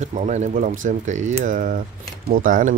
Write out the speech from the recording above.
Thích mẫu này anh em vui lòng xem kỹ mô tả anh em.